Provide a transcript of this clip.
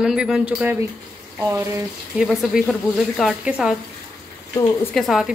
भी बन चुका है अभी, और ये बस अभी खरबूजे भी काट के साथ, तो उसके साथ ही।